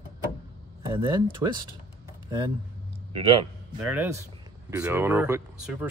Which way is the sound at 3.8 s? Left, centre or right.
Centre.